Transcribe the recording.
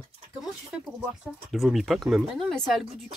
Comment tu fais pour boire ça? Ne vomis pas quand même. Mais non, mais ça a le goût du